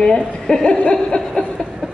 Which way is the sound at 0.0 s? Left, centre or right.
Centre.